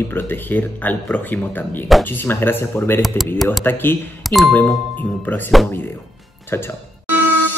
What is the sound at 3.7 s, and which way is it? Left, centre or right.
Speech, left.